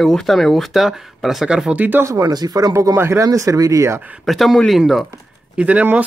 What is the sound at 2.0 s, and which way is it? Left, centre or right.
Speech, right.